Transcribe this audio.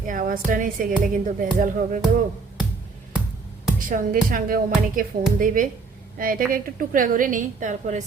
এই আওয়াজটা নিচে গেলে কিন্তু ভেজাল হবে গো। সঙ্গে সঙ্গে ওমানিকে ফোন দিবে। এটাকে একটু টুকরা করে নিই, তারপরে।